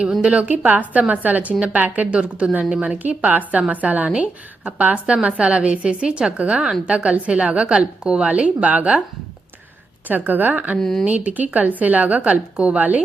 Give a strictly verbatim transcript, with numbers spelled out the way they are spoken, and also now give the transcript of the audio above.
ఇందులోకి పాస్తా మసాలా చిన్న ప్యాకెట్ దొరుకుతుందండి మనకి పాస్తా మసాలా అని. ఆ పాస్తా మసాలా వేసేసి చక్కగా అంతా కలిసేలాగా కలుపుకోవాలి. బాగా చక్కగా అన్నిటికీ కలిసేలాగా కలుపుకోవాలి.